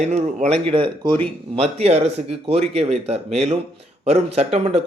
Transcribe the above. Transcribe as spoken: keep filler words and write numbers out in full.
ஐநூறு வழங்கிட கோரி மத்திய அரசுக்கு கோரிக்கை வைத்தார். மேலும் வரும் சட்டமன்ற.